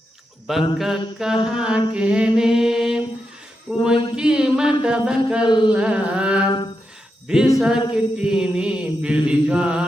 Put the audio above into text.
ಬಂಕಕ್ಕ ಹಾಕೇನೆ ವಂಕಿ ಮಠದ ಕಲ್ಲ, ಬೀಸಾಕಿಟ್ಟೀನಿ ಬಿಳಿ.